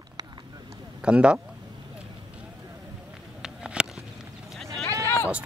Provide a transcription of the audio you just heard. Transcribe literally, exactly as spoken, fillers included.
Kanda. First.